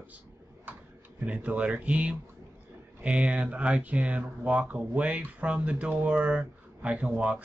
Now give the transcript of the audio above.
I'm going to hit the letter E, and I can walk away from the door. I can walk